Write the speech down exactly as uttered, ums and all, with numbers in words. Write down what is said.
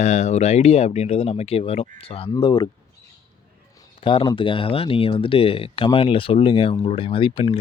ஒரு ஐடியா அப்படின்றது நமக்கே வரும். ஸோ அந்த ஒரு காரணத்துக்காக தான் நீங்கள் வந்துட்டு கமெண்டில் சொல்லுங்கள் உங்களுடைய மதிப்பெண்கள்.